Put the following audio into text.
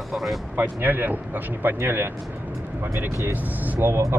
Которые подняли, даже не подняли, в Америке есть слово.